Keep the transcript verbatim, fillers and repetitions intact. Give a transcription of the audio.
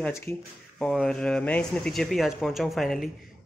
आज की, और मैं इस नतीजे पे आज पहुंचा हूँ फाइनली।